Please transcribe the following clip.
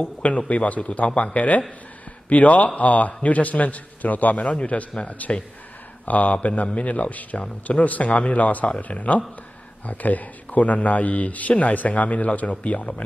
ခွင့်လွှတ်ပေးပါဆိုသူတောင်းပန်ခဲ့တယ်။ပြီးတော့New Testament ကျွန်တော်သွားမယ်နော်။ New Testament အချိန်ဘယ်နှမိနစ်လောက်ရှိကြအောင်ကျွန်တော်15မိနစ်လောက်စတယ်ထင်တယ်နော်။ Okay 9နာရီ8နာရီ15မိနစ်လောက်ကျွန်တော်ပြီးအောင်လုပ်မယ်။